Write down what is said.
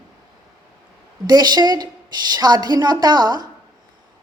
দেশের স্বাধীনতা।